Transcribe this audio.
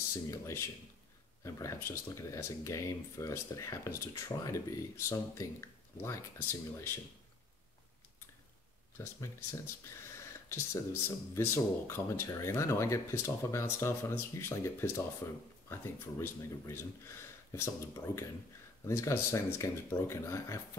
Simulation, and perhaps just look at it as a game first that happens to try to be something like a simulation. Does that make any sense? Just so there's some visceral commentary, and I know I get pissed off about stuff, and it's usually I get pissed off for, I think, for reasonably good reason, if something's broken. And these guys are saying this game's broken. I